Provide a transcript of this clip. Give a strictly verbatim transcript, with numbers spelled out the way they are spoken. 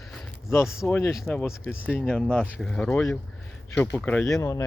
За сонячне воскресіння наших героїв, щоб Україну.